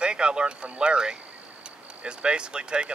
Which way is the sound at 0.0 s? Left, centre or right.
Right.